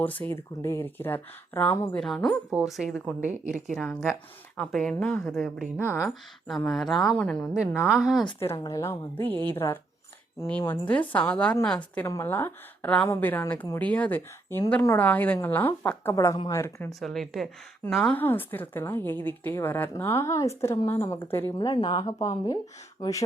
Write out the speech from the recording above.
போர் செய்து கொண்டே இருக்கிறார். ராமபிரானும் போர் செய்து கொண்டே இருக்கிறாங்க. அப்போ என்ன ஆகுது அப்படின்னா, நம்ம ராவணன் வந்து நாக அஸ்திரங்களெல்லாம் வந்து எய்துறார். நீ வந்து சாதாரண அஸ்திரமெல்லாம் ராமபிரானுக்கு முடியாது, இந்திரனோட ஆயுதங்கள்லாம் பக்கபலகமாக இருக்குன்னு சொல்லிட்டு நாக அஸ்திரத்தெல்லாம் எய்திக்கிட்டே வரார். நாக அஸ்திரம்னா நமக்கு தெரியும்ல, நாகப்பாம்பின் விஷ.